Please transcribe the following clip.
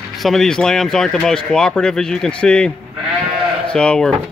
Some of these lambs aren't the most cooperative, as you can see. So we're